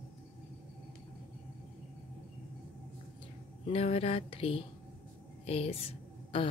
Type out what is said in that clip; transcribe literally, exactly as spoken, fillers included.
Navratri is a.